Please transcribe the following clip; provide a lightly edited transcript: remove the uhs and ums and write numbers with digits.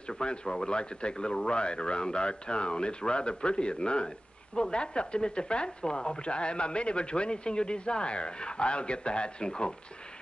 Mr. Francois would like to take a little ride around our town. It's rather pretty at night. Well, that's up to Mr. Francois. Oh, but I am amenable to anything you desire. I'll get the hats and coats.